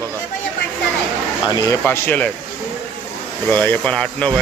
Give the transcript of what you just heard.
बघा, आणि हे 500ला आहेत. हे बघा, हे पण 8-9 आहे.